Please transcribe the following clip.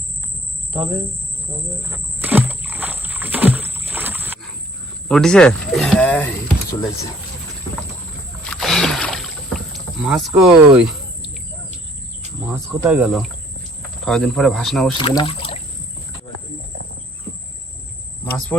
তবে তবে উঠিছে? হ্যাঁ, এই তো চলে এসেছে। মাছ কই? মাছ কোথায় গেল? কয়েকদিন পরে ভাসনা বসে দিলাম। মাছ।